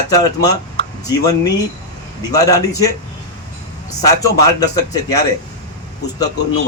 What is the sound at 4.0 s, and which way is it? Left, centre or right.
Speech, centre.